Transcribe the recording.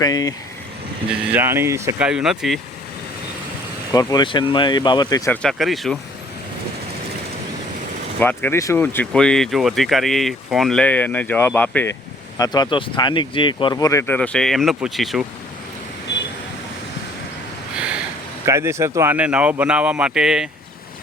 કંઈ જાણી શકાયું નથી. કોર્પોરેશનમાં એ બાબતે ચર્ચા કરીશું, વાત કરીશું. જે કોઈ જો અધિકારી ફોન લે અને જવાબ આપે અથવા તો સ્થાનિક જે કોર્પોરેટરો છે એમને પૂછીશું. કાયદેસર તો આને નવો બનાવવા માટે.